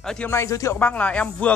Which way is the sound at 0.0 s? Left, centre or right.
Centre.